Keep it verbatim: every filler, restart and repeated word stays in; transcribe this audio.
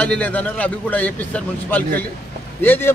లేదన్నారు, అవి కూడా వేపిస్తారు మున్సిపాలిటీకి వెళ్ళి. ఏది.